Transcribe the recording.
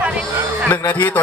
1 นาทีต่อ